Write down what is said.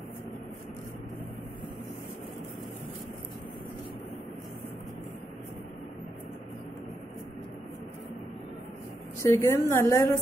ശരിക്കും നല്ല.